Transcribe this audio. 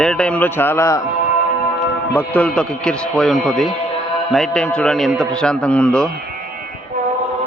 Day టైంలో చాలా భక్తులతో కిక్కిరిసిపోయి ఉంటుంది. నైట్ టైం చూడండి ఎంత ప్రశాంతంగా ఉందో.